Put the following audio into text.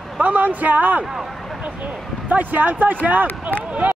帮忙抢！再抢，再抢！